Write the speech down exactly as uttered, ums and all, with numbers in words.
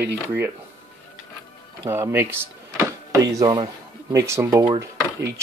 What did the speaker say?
eighty grit. I uh, mixed these on a mixing board each.